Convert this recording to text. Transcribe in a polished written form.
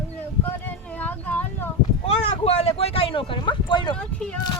કરે ને આગળ હાલો. કોણ આઘું હાલે? કોઈ કાંઈ ન કરે માં, કોઈ નો. નથી.